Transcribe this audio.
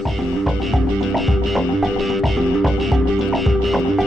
(no speech)